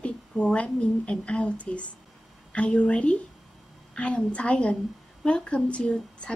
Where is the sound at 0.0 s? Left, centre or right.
Left.